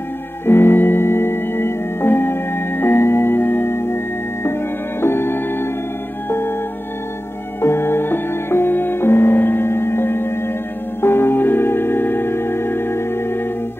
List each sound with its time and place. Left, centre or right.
0.5 s organ: left
5.0 s music: left
7.6 s music: left